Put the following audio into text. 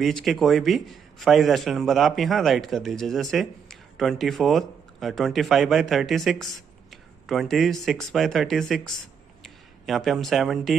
बीच के कोई भी 5 रैशनल नंबर आप यहाँ राइट कर दीजिए, जैसे 24, 25 by 36, 26 by 36, यहाँ पे हम 17।